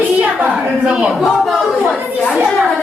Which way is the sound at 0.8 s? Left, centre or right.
Centre.